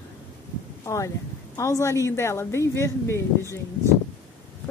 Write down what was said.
Olha, olha os olhinhos dela, bem vermelho, gente.